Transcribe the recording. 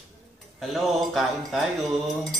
Hello, kain tayo.